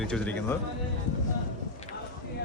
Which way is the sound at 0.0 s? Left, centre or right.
Centre.